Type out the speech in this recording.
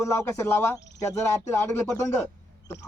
लाव कशा लावा, त्यात जर आत अडकले पतंग तर.